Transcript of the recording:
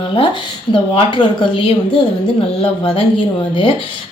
அந்த வாட்டர் இருக்கிறதுலையே வந்து அதை வந்து நல்லா வதங்கிடும் அது.